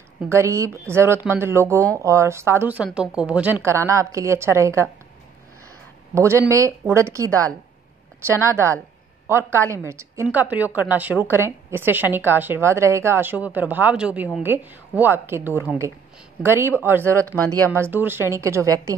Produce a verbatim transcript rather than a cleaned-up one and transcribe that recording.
गरीब ज़रूरतमंद लोगों और साधु संतों को भोजन कराना आपके लिए अच्छा रहेगा। भोजन में उड़द की दाल, चना दाल और काली मिर्च, इनका प्रयोग करना शुरू करें। इससे शनि का आशीर्वाद रहेगा। अशुभ प्रभाव जो भी होंगे वो आपके दूर होंगे। गरीब और ज़रूरतमंद या मजदूर श्रेणी के जो व्यक्ति।